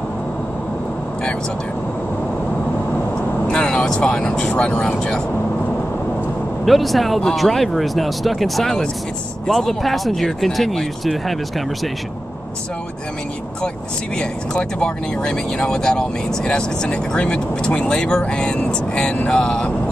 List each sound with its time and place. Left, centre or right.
3.4 s speech: centre
6.6 s speech: centre
14.1 s speech: centre